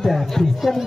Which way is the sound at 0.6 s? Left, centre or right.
Centre.